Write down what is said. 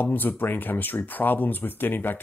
Problems with brain chemistry, problems with getting back to